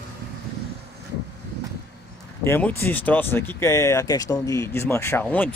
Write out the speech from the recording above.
Tem muitos destroços aqui que é a questão de desmanchar ônibus.